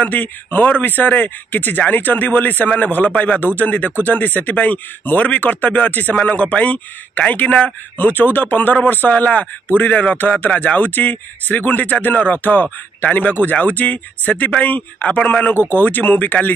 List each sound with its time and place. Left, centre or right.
0.0 s a man's voice: left